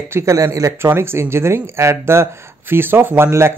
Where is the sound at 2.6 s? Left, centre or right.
Right.